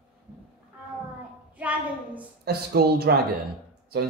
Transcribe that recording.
I like dragons. A school dragon. So in